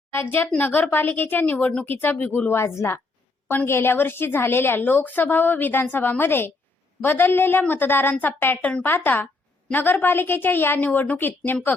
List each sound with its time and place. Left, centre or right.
0.3 s a woman's voice: left
2.5 s a woman's voice: left
8.9 s a woman's voice: left